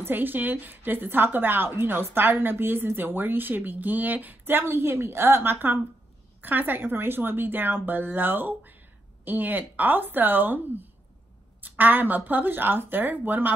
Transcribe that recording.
Just to talk about, you know, starting a business and where you should begin, definitely hit me up. My contact information will be down below. And also, I am a published author. One of my